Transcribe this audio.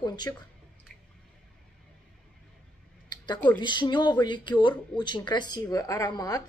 Кончик. Такой вишневый ликер, очень красивый аромат.